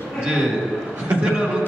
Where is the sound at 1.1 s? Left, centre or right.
Centre.